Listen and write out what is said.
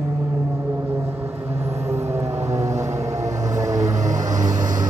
(no speech)